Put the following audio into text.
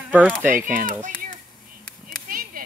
Birthday candles.